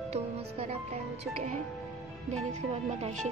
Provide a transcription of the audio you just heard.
तो mascara apply हो चुके हैं। Then इसके बाद मैं लैशेज।